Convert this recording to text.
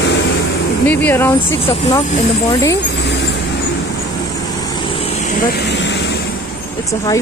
It may be around 6 o'clock in the morning, but it's a high.